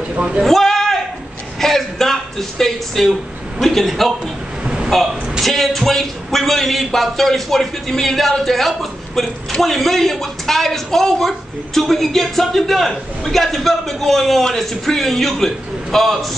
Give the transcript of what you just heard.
Why has not the state said we can help them? 10, 20, we really need about 30, 40, 50 million dollars to help us, but 20 million would tide us over till we can get something done. We got development going on at Superior and Euclid.